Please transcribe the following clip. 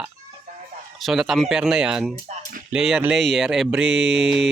So natamper na yan, layer layer every.